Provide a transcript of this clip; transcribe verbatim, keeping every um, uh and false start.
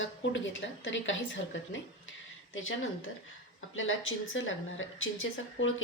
कूट घेतला तरी काहीच हरकत नाही. त्याच्यानंतर आपल्याला चिंच लागणार, चिंचेचा कोळ.